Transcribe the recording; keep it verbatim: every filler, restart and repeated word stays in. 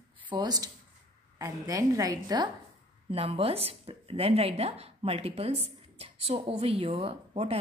first and then write the numbers, then write the multiples. So over here, what I